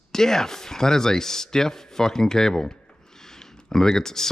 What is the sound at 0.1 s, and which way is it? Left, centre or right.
Speech, centre.